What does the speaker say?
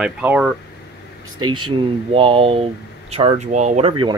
My power station wall, charge wall, whatever you want.